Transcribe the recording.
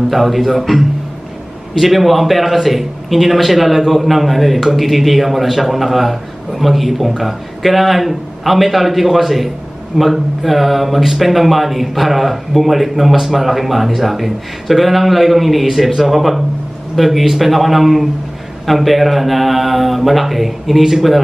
Tawag dito. Isipin mo, ang pera kasi, hindi naman siya lalago ng ano eh, kung tititigan mo lang siya kung mag-iipon ka. Kailangan, ang mentality ko kasi, mag-spend ng money para bumalik ng mas malaking money sa akin. So, ganun ang lagi kong iniisip. So, kapag nag-spend ako ng pera na malaki, iniisip ko na